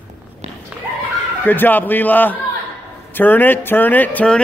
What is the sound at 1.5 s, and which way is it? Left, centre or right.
A man's voice, left.